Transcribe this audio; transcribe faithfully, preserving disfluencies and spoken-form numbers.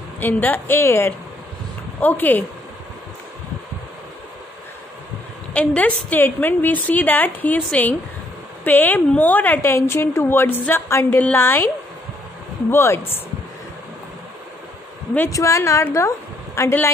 in the air. Okay. In this statement, we see that he is saying pay more attention towards the underlined words. Which one are the underlined?